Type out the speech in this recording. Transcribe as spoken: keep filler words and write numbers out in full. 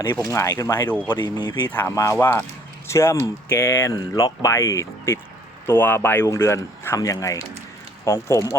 อันนี้ผมหงายขึ้นมาให้ดูพอดีมีพี่ถามมาว่าเชื่อมแกนล็อกใบติดตัวใบวงเดือนทำยังไง ของผม